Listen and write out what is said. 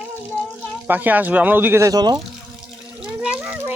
পাখি আসবে, আমরা ওদিকে যাই, চলো।